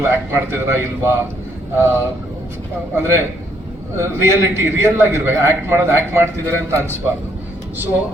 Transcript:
Act ಮಾಡ್ತಿದಾರಾ ಇಲ್ವಾ, ಅಂದ್ರೆ reality real ಆಗಿರ್ಬೇಕು. ಆಕ್ಟ್ ಮಾಡೋದು ಆಕ್ಟ್ ಮಾಡ್ತಿದಾರೆ ಅಂತ ಅನ್ಸ್ಬಾರ್ದು. ಸೊ.